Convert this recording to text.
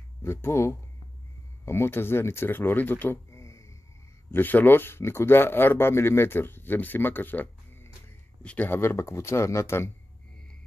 ופה, המוט הזה אני צריך להוריד אותו ל-3.4 מילימטר. זו משימה קשה. יש לי חבר בקבוצה, נתן.